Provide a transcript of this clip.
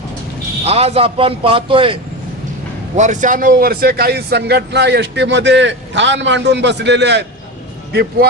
आज आपण पाहतोय, वर्षानुवर्षे काही संघटना ST मध्ये ठाण मांडून बसलेले आहेत. दिपवा.